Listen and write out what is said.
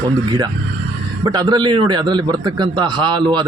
ಒಂದು ಗಿಡ. ಬಟ್ ಅದರಲ್ಲಿ ನೋಡಿ, ಅದರಲ್ಲಿ ಬರ್ತಕ್ಕಂಥ ಹಾಲು.